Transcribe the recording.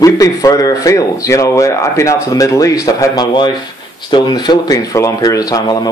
We've been further afield. You know, I've been out to the Middle East. I've had my wife still in the Philippines for a long period of time while I'm